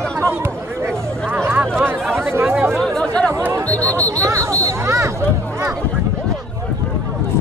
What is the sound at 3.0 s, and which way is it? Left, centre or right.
Chatter, centre.